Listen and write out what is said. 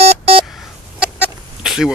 Let's see what